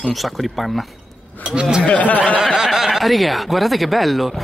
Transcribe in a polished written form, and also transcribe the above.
Un sacco di panna. Ah, raga, guardate che bello.